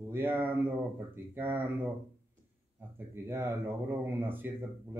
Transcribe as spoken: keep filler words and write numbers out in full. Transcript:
Estudiando, practicando, hasta que ya logró una cierta popularidad.